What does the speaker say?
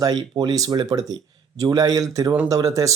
Police വെളിപ്പെടുത്തി. ജൂലൈയിൽ തിരുവനന്തപുരത്തെ